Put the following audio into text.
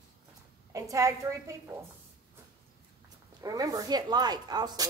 And tag 3 people. Remember, hit like also.